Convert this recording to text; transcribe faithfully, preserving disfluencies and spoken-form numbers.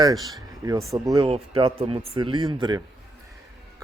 І особливо в п'ятому циліндрі.